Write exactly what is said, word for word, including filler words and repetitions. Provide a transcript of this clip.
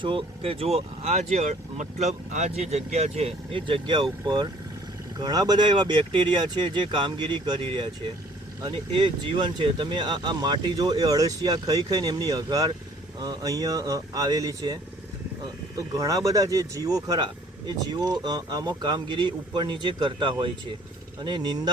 છો કે જો આ જે અ- મતલબ આ જે જગ્યા છે એ જગ્યા ઉપર ઘણા બધા એવા બેક્ટેરિયા છે જે કામગીરી કરી રહ્યા છે અને એ જીવન છે. તમે આ આ માટી જો, એ અળસિયા ખાઈ ખાઈને એમની અઘાર અ, અહીંયા અ, આવેલી છે. અ, તો ઘણા બધા જે જીવો ખરા, એ જીવો અ, આમાં કામગીરી ઉપર નીચે કરતા હોય છે અને નિંદા.